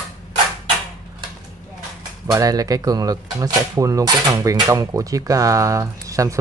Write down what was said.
Và đây là cái cường lực, nó sẽ full luôn cái phần viền cong của chiếc Samsung.